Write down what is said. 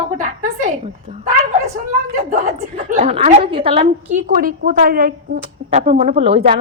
ডাকতেছে, তারপরে শুনলাম যে দরজা। এখন আমি কি তাহলে আমি কি করি, কোথায় যাই? তারপর মনে পড়লো ওই।